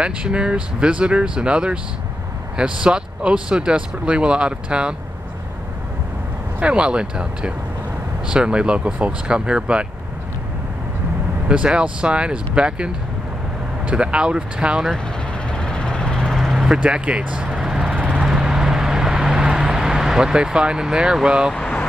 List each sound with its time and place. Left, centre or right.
0.0 s speech: centre
6.6 s speech: centre
11.4 s speech: centre
15.5 s vehicle: centre
16.8 s vehicle: centre